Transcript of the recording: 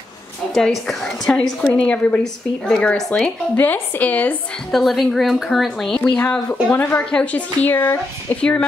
Daddy's cleaning everybody's feet vigorously. This is the living room currently. We have one of our couches here. If you remember,